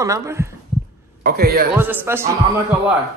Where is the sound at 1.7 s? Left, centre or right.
Centre.